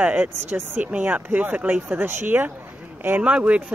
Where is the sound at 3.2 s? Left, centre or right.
Right.